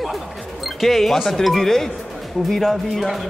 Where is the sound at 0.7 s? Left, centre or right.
Centre.